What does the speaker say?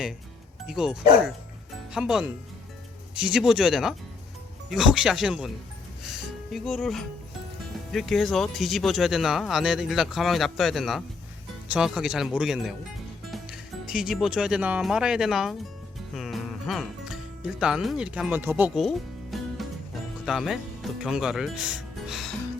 이거 흙을 한번 뒤집어 줘야 되나? 이거 혹시 아시는 분? 이거를 이렇게 해서 뒤집어 줘야 되나? 안에 일단 가만히 놔둬야 되나? 정확하게 잘 모르겠네요. 뒤집어 줘야 되나 말아야 되나? 일단 이렇게 한번 더 보고 그 다음에 또 경과를.